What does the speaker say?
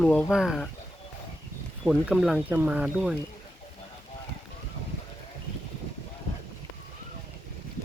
ลัวว่า ฝนกำลังจะมาด้วย